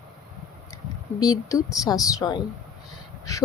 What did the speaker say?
বিদ্যুৎ সাশ্রয়।